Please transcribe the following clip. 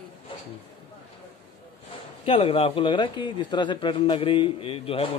क्या लग रहा है आपको? लग रहा है कि जिस तरह से पर्यटन नगरी जो है वो